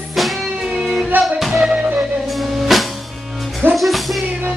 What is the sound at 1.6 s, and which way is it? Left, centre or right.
Music, centre.